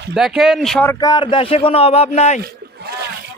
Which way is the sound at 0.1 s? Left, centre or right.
Centre.